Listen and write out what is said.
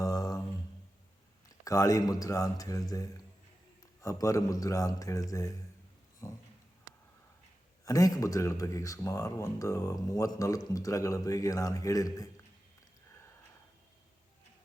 ಕಾಳಿ ಮುದ್ರಾ ಅಂತ ಹೇಳಿದೆ, ಅಪರ ಮುದ್ರಾ ಅಂತ ಹೇಳಿದೆ. ಅನೇಕ ಮುದ್ರೆಗಳ ಬಗ್ಗೆ ಸುಮಾರು ಒಂದು 30-40 ಮುದ್ರೆಗಳ ಬಗ್ಗೆ ನಾನು ಹೇಳಿರ್ಬೇಕು.